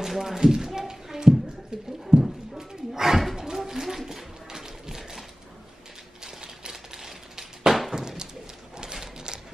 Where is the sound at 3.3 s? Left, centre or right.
Right.